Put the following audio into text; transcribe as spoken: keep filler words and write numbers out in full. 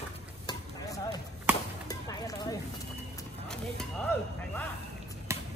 Tay anh ơi. Tay anh ơi. Ừ, hay quá.